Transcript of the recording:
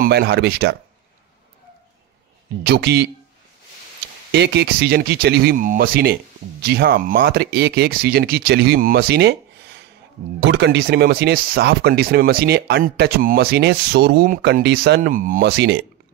Combine harvester, जो कि एक एक सीजन की चली हुई मशीनें, जी हां, मात्र एक एक सीजन की चली हुई मशीनें, गुड कंडीशन में मशीनें, साफ कंडीशन में मशीनें, अनटच मशीनें, शोरूम कंडीशन मशीनें।